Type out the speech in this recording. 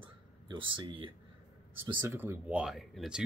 You'll see specifically why, and it's